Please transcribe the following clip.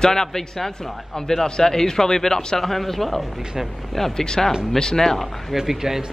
Don't have Big Sam tonight. I'm a bit upset. He's probably a bit upset at home as well. Yeah, Big Sam. Yeah, Big Sam, missing out. We got Big James.